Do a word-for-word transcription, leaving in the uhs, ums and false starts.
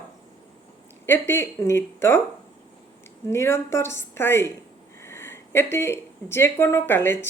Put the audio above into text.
এটি নিত্য, নিরন্তর স্থায়ী। এটি যে কোনো কালে।